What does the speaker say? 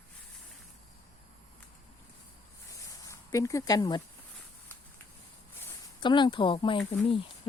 เป็นคือกันหมด กำลังถอกใหม่ก็มี